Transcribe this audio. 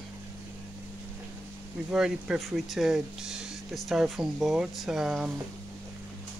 We've already perforated the styrofoam boards.